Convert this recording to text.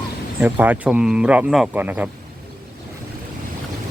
เดี๋ยวพาชมรอบนอกก่อนนะครับ